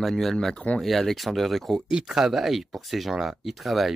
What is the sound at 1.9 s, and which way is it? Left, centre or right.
Speech, centre.